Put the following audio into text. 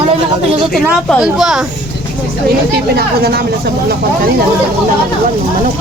Wala nakatingin sa tinapay. Doon po ah. Pinako na namin sa na kwan kanina, ng manok.